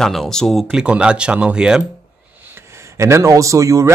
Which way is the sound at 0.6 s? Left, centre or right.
Centre.